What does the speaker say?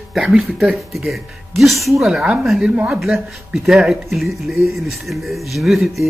تحميل في الثلاث اتجاهات. دي الصورة العامة للمعادله بتاعه ال generated.